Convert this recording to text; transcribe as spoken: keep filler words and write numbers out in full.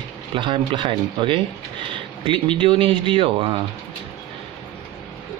Perlahan-perlahan. Okey. Klip video ni H D tau. Ha.